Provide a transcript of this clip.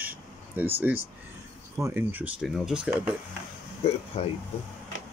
It's quite interesting. I'll just get a bit of paper.